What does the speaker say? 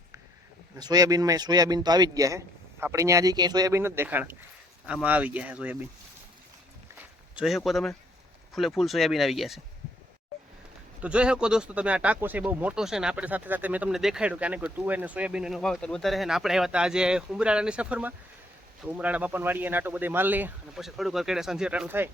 અને સોયાબીનમાં સોયાબીન તો આવી જ ગયા છે. આપણે અહીંયા હજી ક્યાંય સોયાબીન નથી દેખાણા, આમાં આવી ગયા છે સોયાબીન. જોઈ શકો તમે, ફૂલે ફૂલ સોયાબીન આવી ગયા છે. તો જોઈ શકો દોસ્તો તમે, આ ટાંકો છે બહુ મોટો છે ને આપણે સાથે સાથે મેં તમને દેખાડ્યું કે આને કોઈ તુવેર ને સોયાબીન એનું વાવેતર વધારે છે. ને આપણે આવ્યા હતા આજે ઉમરાળાની સફરમાં, તો ઉમરાળા બાપાની વાડીએ આટો બધે માર લઈએ અને પછી થોડુંક વાર કેડે સંધ્યા ટાણું થાય.